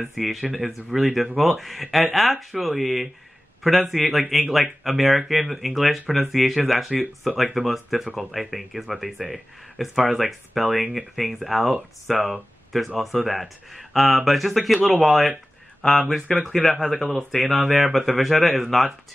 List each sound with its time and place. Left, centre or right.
0.1 s speech: centre
15.8 s speech: centre
16.3 s speech: centre